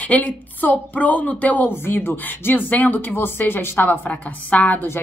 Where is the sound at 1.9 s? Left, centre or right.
Left.